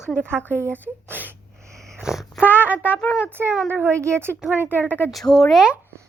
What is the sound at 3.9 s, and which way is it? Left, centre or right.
Speech, right.